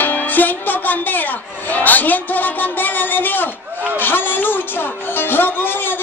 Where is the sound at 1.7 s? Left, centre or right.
Left.